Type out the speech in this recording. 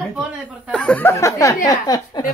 Pone de portada. Silvia.